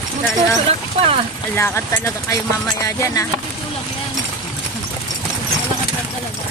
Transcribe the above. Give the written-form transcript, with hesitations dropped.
Magtutulak pa. Lakad talaga kayo mamaya dyan ah. Tutulak yan. Lalakad lang talaga.